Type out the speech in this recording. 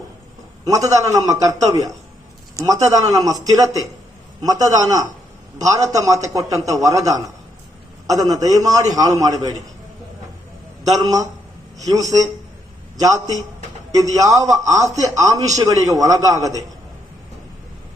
ಮತದಾನ ನಮ್ಮ ಕರ್ತವ್ಯ, ಮತದಾನ ನಮ್ಮ ಸ್ಥಿರತೆ, ಮತದಾನ ಭಾರತ ಮಾತೆ ಕೊಟ್ಟಂತ ವರದಾನ. ಅದನ್ನು ದಯಮಾಡಿ ಹಾಳು ಮಾಡಬೇಡಿ. ಧರ್ಮ, ಹಿಂಸೆ, ಜಾತಿ ಇದು ಯಾವ ಆಸೆ ಆಮಿಷಗಳಿಗೆ ಒಳಗಾಗದೆ.